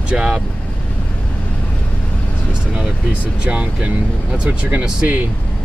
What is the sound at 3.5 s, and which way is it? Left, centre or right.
Speech, right.